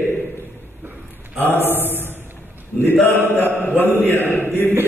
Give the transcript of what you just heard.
ಆ ನಿತಾಂತ ವನ್ಯ ದಿವ್ಯ.